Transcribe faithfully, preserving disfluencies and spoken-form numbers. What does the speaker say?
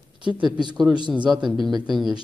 Kitle psikolojisini zaten bilmekten geçtim.